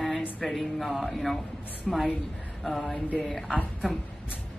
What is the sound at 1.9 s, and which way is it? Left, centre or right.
Speech, centre.